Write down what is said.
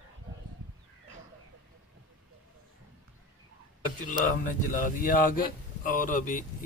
चूल्हा हमने जला दिया आग, और अभी।